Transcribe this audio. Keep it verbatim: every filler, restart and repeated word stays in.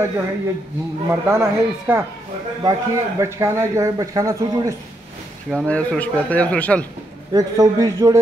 जो है ये मर्दाना है इसका। बाकी बचकाना जो है, बचकाना सौ जोड़े। बचकाना یو سل شپېته، یو سل شل۔ एक सौ बीस जोड़े।